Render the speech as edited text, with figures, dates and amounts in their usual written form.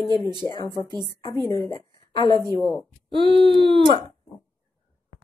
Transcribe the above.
Nyɛ bi nhwɛ. I'm for peace. Abi you know that. I love you all. Mwah.